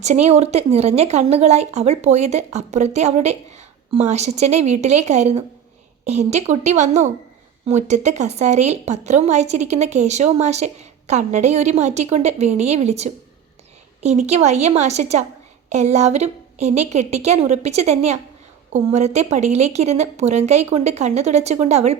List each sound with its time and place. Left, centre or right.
0.0 s speech: right